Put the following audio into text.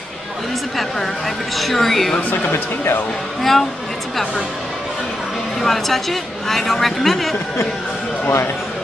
It is a pepper, I assure you. It looks like a potato. No, it's a pepper. You want to touch it? I don't recommend it. Why?